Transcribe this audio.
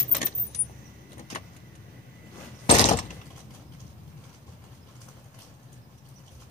(no speech)